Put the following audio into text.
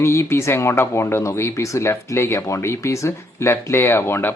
ഇനി ഈ പീസ് എങ്ങോട്ടാണ് പോകേണ്ടത് നോക്കുക. ഈ പീസ് ലെഫ്റ്റിലേക്കാണ് പോകേണ്ടത്, ഈ പീസ് ലെഫ്റ്റിലേക്കാണ് പോകേണ്ടത്.